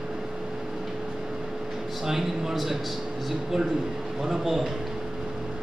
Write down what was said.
Sine inverse x is equal to 1 upon.